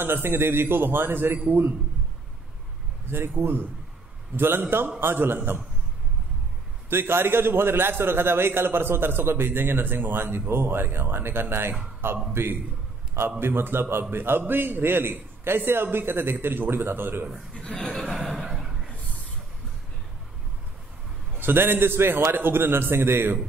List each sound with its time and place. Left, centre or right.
0.0 s a man's voice: right
3.1 s a man's voice: right
6.9 s a man's voice: right
17.9 s chuckle: centre
21.4 s a man's voice: right